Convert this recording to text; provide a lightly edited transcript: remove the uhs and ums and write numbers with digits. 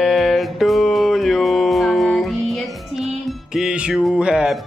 To you. Kishu happy.